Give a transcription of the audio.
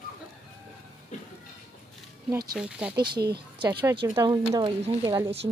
Nyob tsis cas tib si, tsam tshuaj tsis tau ntau ib xyoo ces kav liam tsis.